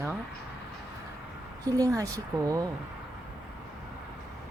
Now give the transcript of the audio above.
힐링하시고.